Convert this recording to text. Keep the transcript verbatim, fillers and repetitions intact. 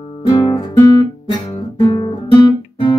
(no speech)